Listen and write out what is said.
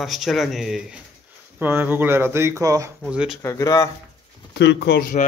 Ścielenie jej. Tu mamy w ogóle radyjko, muzyczka gra, tylko że